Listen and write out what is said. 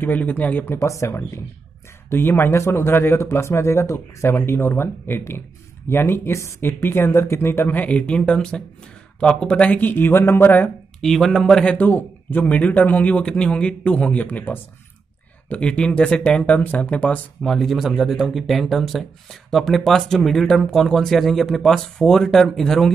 की वैल्यू कितनी आ गई अपने पास 17। तो ये -1 उधर आ जाएगा तो प्लस में आ जाएगा, तो 17 और 1 18, यानी इस एपी के अंदर कितनी टर्म है, 18 टर्म्स हैं। तो आपको पता है कि इवन नंबर आया, इवन नंबर है तो जो मिडिल टर्म होंगी वो कितनी होंगी, 2 होंगी अपने पास। तो 18 जैसे 10 टर्म्स हैं अपने पास, मान लीजिए मैं समझा देता हूँ कि 10 टर्म्स हैं, तो अपने पास जो मिडिल टर्म कौन कौन सी आ जाएंगी, अपने पास 4 टर्म इधर होंगी।